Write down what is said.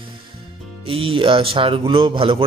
এই সারগুলো ভালো করে।